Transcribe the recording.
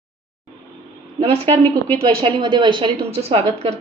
नमस्कार, मी cook with वैशालीमध्ये Vaishali तुमचं स्वागत करते.